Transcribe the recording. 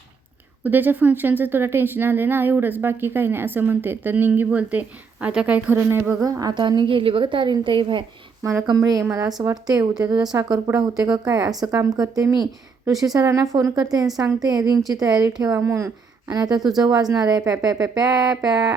उद्याच्या फंक्शनचं तुला टेन्शन आले ना एवढंच, बाकी काही नाही असं म्हणते. तर निंगी बोलते, आता काय खरं नाही बघ, आता आणि गेली बघ तारीनताई बाहेर. मला कमळे, मला असं वाटते उद्या तुझा साखरपुडा होते का काय, असं काम करते मी. ऋषी सरांना फोन करते आणि सांगते रिंगची तयारी ठेवा म्हणून, आणि आता तुझं वाजणार आहे प्या प्या प्या प्या प्या.